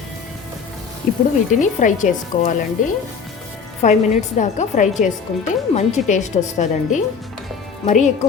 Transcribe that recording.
ఇప్పుడు వీటిని ఫ్రై చేసుకోవాలండి. 5 మినిట్స్ దాకా ఫ్రై చేసుకుంటే మంచి టేస్ట్ వస్తుందండి. మరీ ఎక్కువ.